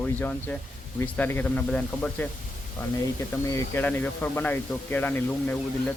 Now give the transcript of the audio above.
આવી જવાનું છે 20 તારીખે, તમને બધાને ખબર છે. અને એ કે તમે કેળાની વેફર બનાવી તો કેળાની લૂમ ને એવું બધું લેતા.